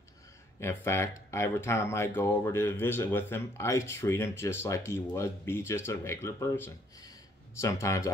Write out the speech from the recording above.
In fact, every time I go over to visit with him, I treat him just like he would be just a regular person. Sometimes